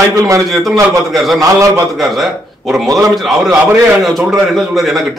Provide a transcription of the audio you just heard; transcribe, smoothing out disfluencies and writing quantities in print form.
IPL manager எத்தனை நாள் பார்த்திருக்காரு sir? 4 நாள் பார்த்திருக்காரு சார். ஒரு முதலமைச்சர் அவரே சொல்றாரு, என்ன சொல்றாரு, எனக்கு.